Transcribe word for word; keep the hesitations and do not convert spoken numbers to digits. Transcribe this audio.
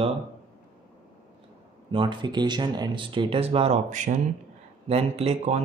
Notification and status bar option, then click on.